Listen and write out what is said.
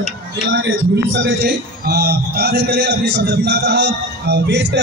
मेला के घुमि सकै छै। ता धरि के लेल अपने सब विदा चाहब। वेस्ट।